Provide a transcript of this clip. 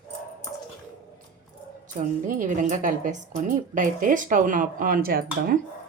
చూడండి, ఈ విధంగా కలిపేసుకొని ఇప్పుడైతే స్టవ్ ఆన్ చేద్దాం.